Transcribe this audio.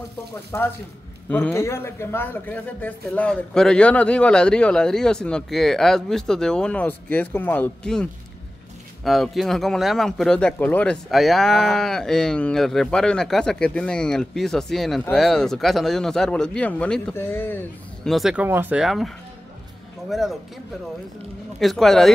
Muy poco espacio. Porque yo lo que más lo quería hacer de este lado del Pero yo no digo ladrillo, ladrillo, sino que has visto de unos que es como adoquín. Adoquín, no sé cómo le llaman, pero es de a colores. Allá en el reparo de una casa que tienen en el piso, así, en la entrada de su casa, no hay unos árboles bien bonitos. Este es No sé cómo se llama. Mover adoquín, pero es uno Es cuadradito.